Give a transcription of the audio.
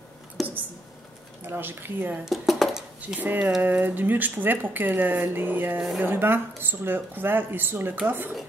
Comme ceci. Alors, j'ai fait du mieux que je pouvais pour que le ruban sur le couvert et sur le coffre.